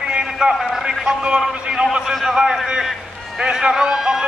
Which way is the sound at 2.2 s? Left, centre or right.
Centre.